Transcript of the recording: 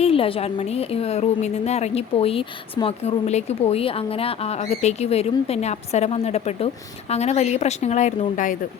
ഇല്ല. ജാൻമണി റൂമിൽ നിന്ന് ഇറങ്ങിപ്പോയി, സ്മോക്കിംഗ് റൂമിലേക്ക് പോയി, അങ്ങനെ അകത്തേക്ക് വരും, പിന്നെ അപ്സര വന്നിടപെട്ടു. അങ്ങനെ വലിയ പ്രശ്നങ്ങളായിരുന്നു ഉണ്ടായത്.